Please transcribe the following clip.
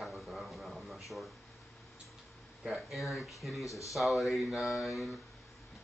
I don't know. I'm not sure. Got Aaron Kinney's a solid 89.